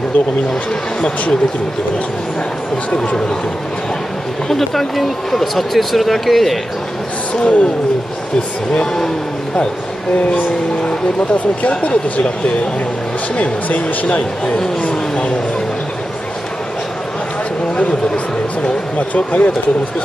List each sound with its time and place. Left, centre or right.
4.5 s speech: centre
7.4 s speech: left
11.8 s speech: left
14.9 s speech: left
17.8 s speech: left